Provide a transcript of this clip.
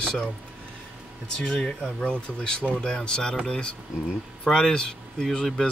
So it's usually a relatively slow day on Saturdays. Mm-hmm. Fridays, they're usually busy.